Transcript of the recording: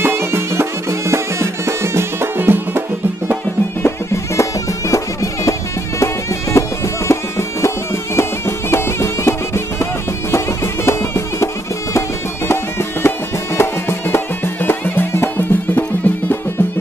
(no speech)